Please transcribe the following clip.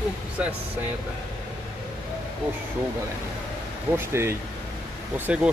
60. Ficou show, galera. Gostei. Você gostou?